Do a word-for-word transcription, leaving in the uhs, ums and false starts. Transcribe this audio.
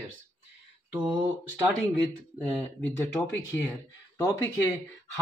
तो starting with with the topic here, topic है।